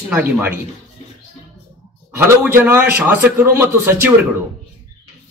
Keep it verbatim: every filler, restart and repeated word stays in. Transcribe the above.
ಮಾಡಿ ಹಲವು ಜನ ಶಾಸಕರು ಮತ್ತು ಸಚಿವರುಗಳು.